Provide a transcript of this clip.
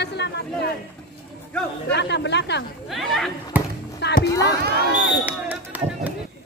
Selamatkan. Belakang, belakang. Tak bilang.